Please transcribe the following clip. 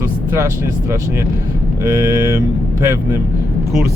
Strasznie, strasznie pewnym kursem.